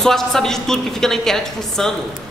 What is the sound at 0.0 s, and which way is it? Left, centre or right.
A woman's voice, centre.